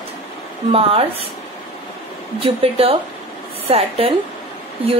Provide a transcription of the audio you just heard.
Mars, Jupiter, Saturn,